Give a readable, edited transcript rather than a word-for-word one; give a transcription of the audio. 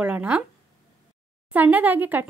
ಸಣ್ಣದಾಗಿ ಕಟ್.